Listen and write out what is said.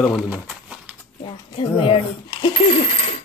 Other ones in there. Yeah, because we already.